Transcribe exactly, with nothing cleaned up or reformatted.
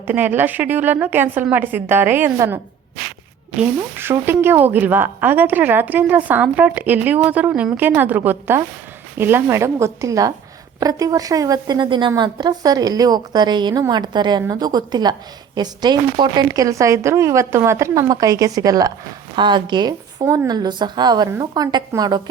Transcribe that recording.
ಇವತ್ತಿನ ಎಲ್ಲ ಶೆಡ್ಯೂಲನ್ನು ಕ್ಯಾನ್ಸಲ್ ಮಾಡಿಸಿದ್ದಾರೆ ಎಂದನು. ಏನು, ಶೂಟಿಂಗ್ಗೆ ಹೋಗಿಲ್ವಾ? ಹಾಗಾದರೆ ರಾತ್ರಿಯಿಂದ ಸಾಮ್ರಾಟ್ ಎಲ್ಲಿ ಹೋದರು ನಿಮಗೇನಾದರೂ ಗೊತ್ತಾ? ಇಲ್ಲ ಮೇಡಮ್, ಗೊತ್ತಿಲ್ಲ. ಪ್ರತಿ ವರ್ಷ ಇವತ್ತಿನ ದಿನ ಮಾತ್ರ ಸರ್ ಎಲ್ಲಿ ಹೋಗ್ತಾರೆ, ಏನು ಮಾಡ್ತಾರೆ ಅನ್ನೋದು ಗೊತ್ತಿಲ್ಲ. ಎಷ್ಟೇ ಇಂಪಾರ್ಟೆಂಟ್ ಕೆಲಸ ಇದ್ದರೂ ಇವತ್ತು ಮಾತ್ರ ನಮ್ಮ ಕೈಗೆ ಸಿಗಲ್ಲ. ಹಾಗೆ ಫೋನ್ನಲ್ಲೂ ಸಹ ಅವರನ್ನು ಕಾಂಟ್ಯಾಕ್ಟ್ ಮಾಡೋಕ್ಕೆ.